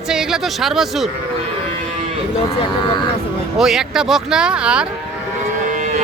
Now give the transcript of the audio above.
আচ্ছা, এগুলা তো ষাঁড় বাছুর। ও একটা বকনা আর।